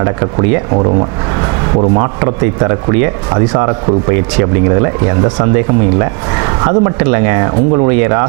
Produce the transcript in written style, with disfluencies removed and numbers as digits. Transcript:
நடக்கக்கூடிய ஒரு மாற்றத்தை தரக்கூடிய அதிசார குரு பயிற்சி அப்படிங்கிறதுல எந்த சந்தேகமும் இல்லை. அது மட்டும் இல்லைங்க, உங்களுடைய